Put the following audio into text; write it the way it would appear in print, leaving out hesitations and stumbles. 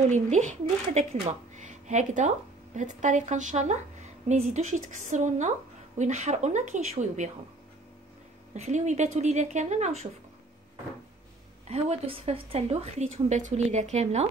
لي مليح مليح هذاك الماء هكذا. بهذه الطريقة ان شاء الله ما يزيدوش يتكسروا لنا وينحرقوا لنا كي نشويو بهم. نخليهم يباتوا ليلة كاملة نعاود نشوفكم. ها هو دو سفاف تاع اللوح خليتهم باتوا ليلة كاملة.